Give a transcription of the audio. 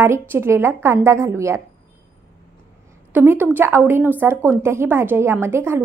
बारीक चिरलेला कांदा घालूयात. तुम्ही तुमच्या आवडीनुसार कोणत्याही भाज्या यामध्ये घालू.